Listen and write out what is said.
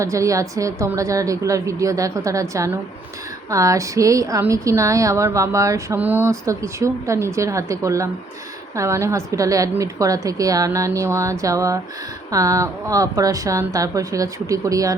Surgery আছে, তোমরা যারা রেগুলার ভিডিও দেখো তারা জানো। আর সেই আমি কি নাই আবার বাবার সমস্ত কিছুটা নিজের হাতে করলাম, মানে হসপিটালে অ্যাডমিট করা থেকে আনা নেওয়া যাওয়া, অপারেশান, তারপর সেটা ছুটি করিয়ে।